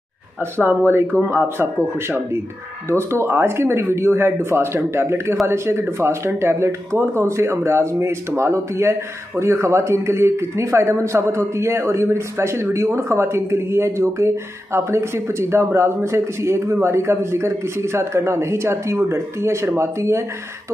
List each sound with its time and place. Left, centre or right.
0.4 s a man's voice: right